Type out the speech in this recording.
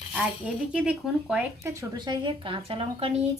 আর এদিকে দেখুন কয়েকটা ছোট সাইজের কাঁচা লঙ্কা নিয়েছি।